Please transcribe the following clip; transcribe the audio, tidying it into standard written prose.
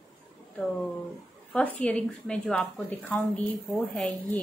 तो first earrings में जो आपको दिखाऊंगी वो है ये।